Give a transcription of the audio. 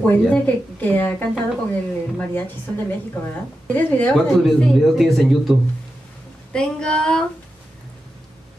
Puente que ha cantado con el Mariachi Sol de México, ¿verdad? ¿Tienes videos? ¿Cuántos videos tienes en YouTube? Tengo.